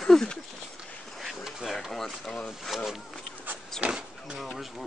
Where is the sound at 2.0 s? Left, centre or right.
Centre.